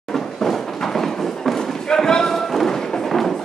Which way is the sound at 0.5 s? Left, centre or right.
Centre.